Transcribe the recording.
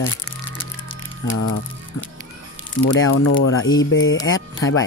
Đây. Model lô là IBS 27.